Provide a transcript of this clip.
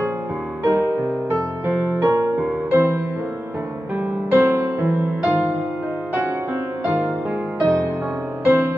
(no speech)